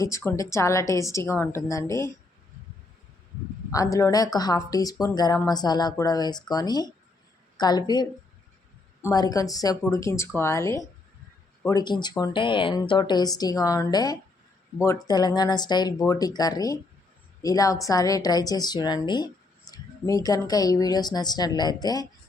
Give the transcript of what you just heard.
మగ్గించుకుంటే చాలా టేస్టీగా ఉంటుందండి. అందులోనే ఒక half tea spoon garam masala కూడా వేసుకొని కలిపి మరి కొంచెంసేపు ఉడికించుకోవాలి. ఉడికించుకుంటే ఎంతో టేస్టీగా ఉండే తెలంగాణ స్టైల్ బోటి కర్రీ. ఇలా ఒకసారి ట్రై చేసి చూడండి. మీకు కనుక ఈ వీడియోస్ నచ్చినట్లయితే.